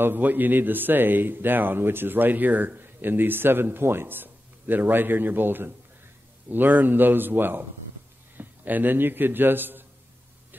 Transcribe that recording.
Of what you need to say down, which is right here in these 7 points that are right here in your bulletin. Learn those well. And then you could just